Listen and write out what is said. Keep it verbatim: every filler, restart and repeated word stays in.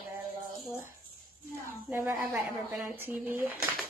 I love. Never have I ever been on T V.